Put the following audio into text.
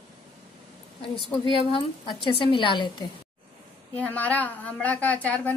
और इसको भी अब हम अच्छे से मिला लेते हैं। ये हमारा अमड़ा का अचार बन।